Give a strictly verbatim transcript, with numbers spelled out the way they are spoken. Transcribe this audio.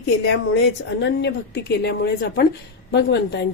केल्यामुळेच, अनन्य भक्ती केल्यामुळेच आपण भगवंतांची.